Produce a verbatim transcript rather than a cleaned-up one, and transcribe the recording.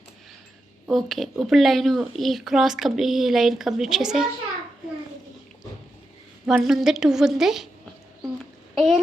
Okay, ఇప్పుడు line ఈ cross complete, ఈ లైన్ కంప్లీట్ చేసే. వన్ ఉంది, టూ ఉంది.